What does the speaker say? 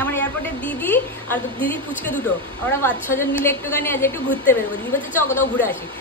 আমার এয়ারপোর্টের দিদি আর দিদির পুচকে দুটো, আমরা 5-6 জন মিলে একটুখানি আজ একটু ঘুরতে বেরোবো। দিদি বলছে চ কোথাও ঘুরে আসি।